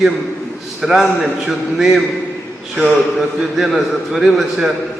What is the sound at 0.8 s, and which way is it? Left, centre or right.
A man's voice, centre.